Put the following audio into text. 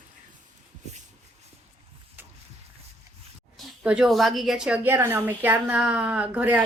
તો જો વાગી ગયા છે 11 અને અમે ક્યારના ઘરે.